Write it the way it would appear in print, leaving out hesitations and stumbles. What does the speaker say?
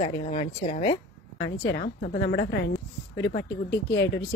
കാര്യങ്ങൾ കാണിച്ചു തരാം. അപ്പോൾ നമ്മുടെ ഫ്രണ്ട് ഒരു പട്ടിക്കുട്ടിയൊക്കെ ആയിട്ടൊരു.